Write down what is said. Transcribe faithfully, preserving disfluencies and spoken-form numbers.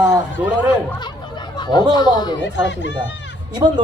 노래를 어마어마하게 잘하십니다. 이번 노래.